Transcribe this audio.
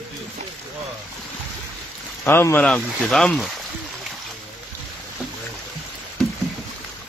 عمر عبد اللطيف، عمر.